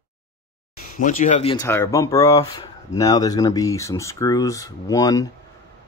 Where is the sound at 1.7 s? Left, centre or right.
Centre.